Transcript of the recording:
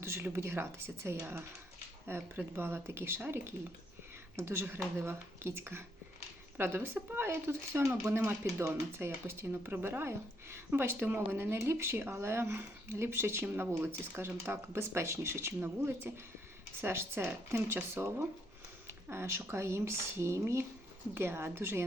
Дуже любить гратися. Це я придбала такий шарик і вона дуже грайлива кіцька. Правда, висипає тут все, ну, бо нема піддону. Це я постійно прибираю. Ну, бачите, умови не найліпші, але ліпше, ніж на вулиці, скажімо так, безпечніше, ніж на вулиці. Все ж це тимчасово. Шукаю їм сім'ї. Да, дуже я.